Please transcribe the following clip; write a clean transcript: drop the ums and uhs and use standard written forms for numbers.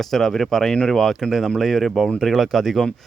അവർ പറയുന്നൊരു വാക്കുണ്ട്, നമ്മൾ ഈ ഒരു ബൗണ്ടറികളൊക്കെ അധികം